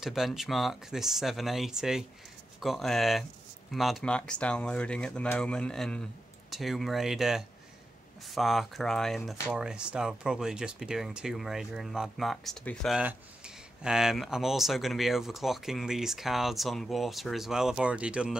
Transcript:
To benchmark this 780, I've got Mad Max downloading at the moment and Tomb Raider, Far Cry in the Forest. I'll probably just be doing Tomb Raider and Mad Max, to be fair. I'm also going to be overclocking these cards on water as well. I've already done